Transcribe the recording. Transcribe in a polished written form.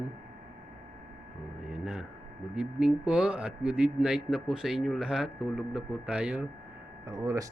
Oh, ayan na. Good evening po at good night na po sa inyong lahat. Tulog na po tayo. Ang oras.